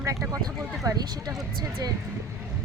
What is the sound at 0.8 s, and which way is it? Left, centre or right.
Speech, right.